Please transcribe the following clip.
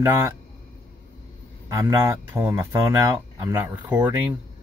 I'm not pulling my phone out. I'm not recording.